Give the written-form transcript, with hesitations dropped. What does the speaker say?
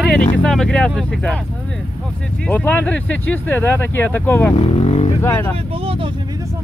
Вареники самые грязные всегда. Вот ландеры все чистые, да, такие, такого дизайна. Болото уже, видишь, он?